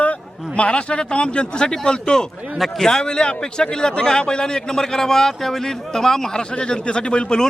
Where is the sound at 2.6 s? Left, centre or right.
Centre.